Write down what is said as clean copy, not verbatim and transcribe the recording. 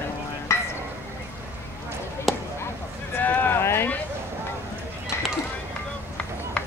Gonna last. It's a good eye.